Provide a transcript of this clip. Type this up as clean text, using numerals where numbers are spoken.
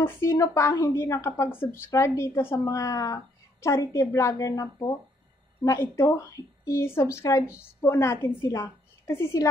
Sino pa ang hindi nakapag-subscribe dito sa mga charity vlogger na po na ito, i-subscribe po natin sila. Kasi sila